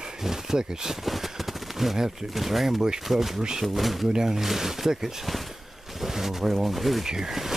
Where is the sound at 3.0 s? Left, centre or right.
Centre.